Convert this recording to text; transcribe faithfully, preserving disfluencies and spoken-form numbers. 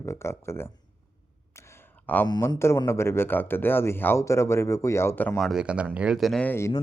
ಬೇಕಾಗ್ತದೆ. ಆ ಮಂತ್ರವನ್ನು ಬರಿಬೇಕಾಗ್ತದೆ. ಅದು ಯಾವ ಥರ ಬರಿಬೇಕು, ಯಾವ ಥರ ಮಾಡಬೇಕಂತ ನಾನು ಹೇಳ್ತೇನೆ. ಇನ್ನು.